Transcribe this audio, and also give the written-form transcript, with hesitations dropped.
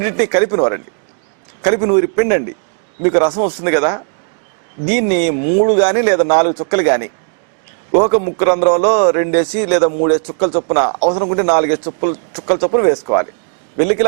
రెండింటిని కలిపి నూరండి, కలిపి నూరి పిండండి, మీకు రసం వస్తుంది కదా. దీన్ని 3 కానీ లేదా 4 చుక్కలు కానీ ఒక ముక్కు రంధ్రంలో 2 లేదా 3 చుక్కల చొప్పున, అవసరం ఉంటే 4 చుక్కల చొప్పున వేసుకోవాలి. వెల్లికిలా.